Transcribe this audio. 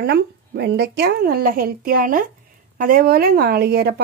കാരണം വെണ്ടയ്ക്ക നല്ല ഹെൽത്തിയാണ്. അതേപോലെ നാളികേര.